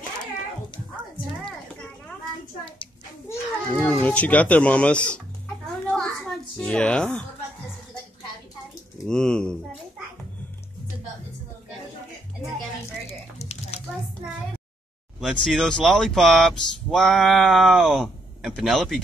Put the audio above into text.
What you got there, mamas? I don't know which one. Yeah? What about this? Would you like a Krabby Patty? It's a little gummy. It's a gummy burger. Let's see those lollipops. Wow. And Penelope.